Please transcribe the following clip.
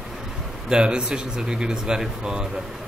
The registration certificate is valid for